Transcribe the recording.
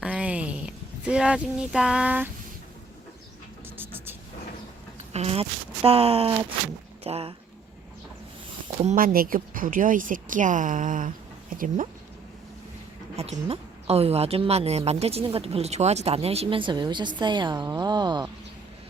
아이, 쓰러집니다. 아따, 진짜. 곱만 애교 부려, 이 새끼야. 아줌마? 아줌마? 어휴, 아줌마는 만져지는 것도 별로 좋아하지도 않으시면서 왜 오셨어요?